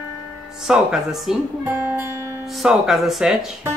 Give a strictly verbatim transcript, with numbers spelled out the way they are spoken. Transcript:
Sol casa cinco, Sol casa sete.